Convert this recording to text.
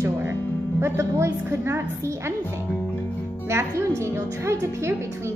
Shore, but the boys could not see anything. Matthew and Daniel tried to peer between